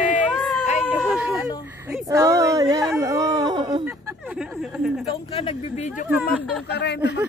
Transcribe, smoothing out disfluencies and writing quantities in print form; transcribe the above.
Ay, yung ano. Oh, yan, oh. Doon ka, nagbibideo ka, ma'am. Doon ka rin.